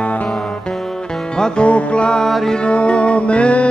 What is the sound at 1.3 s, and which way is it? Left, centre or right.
Music, left.